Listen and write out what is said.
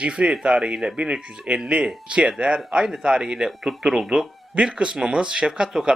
Cifri tarihiyle 1352 eder. Aynı tarihiyle tutturulduk. Bir kısmımız Şefkat Tokat.